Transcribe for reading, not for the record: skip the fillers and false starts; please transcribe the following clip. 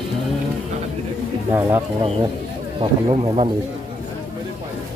น่ารักของเราเลยต่อพัดลมให้มันอีก